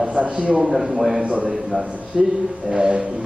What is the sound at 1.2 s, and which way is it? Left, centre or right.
Speech, right.